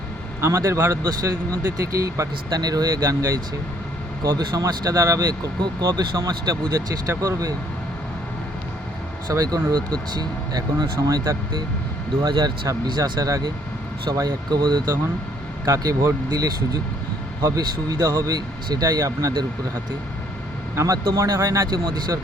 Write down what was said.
আমাদের ভারতবর্ষের মধ্যে থেকেই পাকিস্তানের হয়ে গান গাইছে। কবে সমাজটা দাঁড়াবে, কবে সমাজটা বোঝার চেষ্টা করবে? সবাইকে অনুরোধ করছি, এখনও সময় থাকতে 2026 আসার আগে সবাই ঐক্যবদ্ধ হন। কাকে ভোট দিলে সুযোগ হবে, সুবিধা হবে, সেটাই আপনাদের উপর হাতে। আমার তো মনে হয় না যে মোদী সরকার।